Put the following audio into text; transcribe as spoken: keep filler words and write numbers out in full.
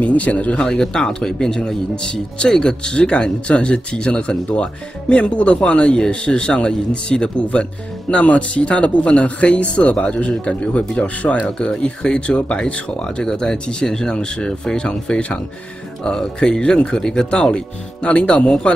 明显的就是它的一个大腿变成了银漆，这个质感算是提升了很多啊。面部的话呢，也是上了银漆的部分。那么其他的部分呢，黑色吧，就是感觉会比较帅啊，个一黑遮百丑啊，这个在机器人身上是非常非常，呃，可以认可的一个道理。那领导模块。